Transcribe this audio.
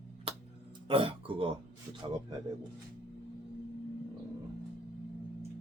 그거 또 작업해야 되고.